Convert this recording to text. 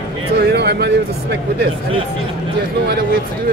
So, you know, I'm not able to select with this. And there's no other way to do it.